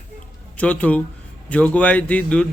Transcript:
ચોથું, જોગવાઈથી દૂર.